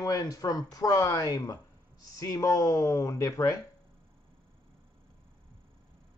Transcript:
From Prime, Simon Despres.